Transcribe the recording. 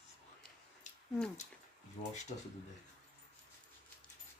রসটা শুধু দেখ।